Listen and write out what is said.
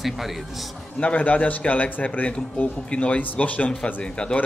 Sem Paredes. Na verdade, acho que a Alexa representa um pouco o que nós gostamos de fazer. A gente adora